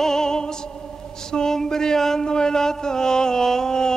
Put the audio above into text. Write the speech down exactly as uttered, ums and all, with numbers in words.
Sombreando el ataúd.